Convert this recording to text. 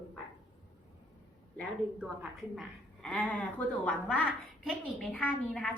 ไป แล้วดึงตัวกลับขึ้นมา ครูตู่หวังว่าเทคนิคในท่านี้นะคะ